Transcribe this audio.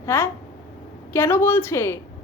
হ্যাঁ, কেন বলছে?